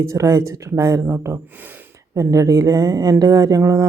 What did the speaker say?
Teacher അയച്ചിട്ടുണ്ടായിരുന്നു കേട്ടോ. എന്റെ ഇടയിൽ എന്റെ കാര്യങ്ങളൊന്നും.